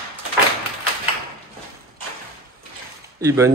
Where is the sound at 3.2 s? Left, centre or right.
Centre.